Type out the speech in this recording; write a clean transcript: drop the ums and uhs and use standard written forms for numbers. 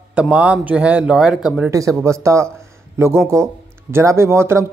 तमाम जो है लॉयर कम्युनिटी से वाबस्ता लोगों को। जनाब मोहतरम।